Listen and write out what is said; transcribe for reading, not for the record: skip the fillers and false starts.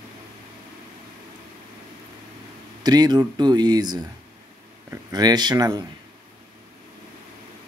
3 root 2 is rational.